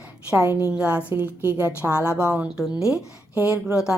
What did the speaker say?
షైనింగ్గా, సిల్కీగా చాలా బాగుంటుంది. Hair growth.